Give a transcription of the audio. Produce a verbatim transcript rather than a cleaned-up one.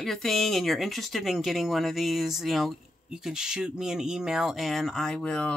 Your thing and you're interested in getting one of these, you know, you can shoot me an email and I will.